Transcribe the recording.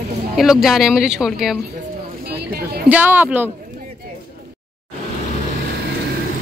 ये लोग जा रहे हैं मुझे छोड़ के, अब जाओ आप लोग।